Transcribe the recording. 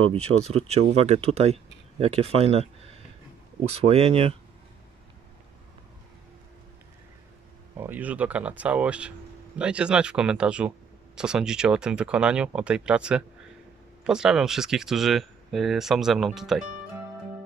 Robić. O, zwróćcie uwagę tutaj, jakie fajne usłojenie. O, i rzut oka na całość. Dajcie znać w komentarzu, co sądzicie o tym wykonaniu, o tej pracy. Pozdrawiam wszystkich, którzy są ze mną tutaj.